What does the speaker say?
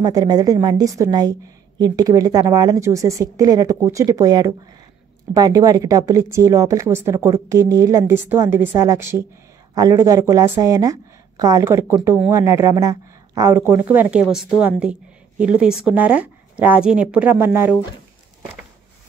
అతని మెదడుని మండిస్తున్నాయి. ఇంటికి వెళ్ళి తన వాళ్ళని చూసే శక్తి లేనట్టు కూర్చుండిపోయాడు. బండివాడికి డబ్బులిచ్చి లోపలికి వస్తున్న కొడుక్కి నీళ్లు అందిస్తూ అంది విశాలాక్షి. అల్లుడు గారు కులాసాయేనా? కాళ్ళు కడుక్కుంటూ అన్నాడు రమణ. ఆవిడ కొడుకు వెనకే వస్తూ అంది. ఇల్లు తీసుకున్నారా? రాజీని ఎప్పుడు రమ్మన్నారు?